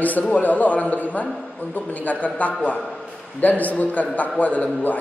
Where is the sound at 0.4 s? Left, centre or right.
Left.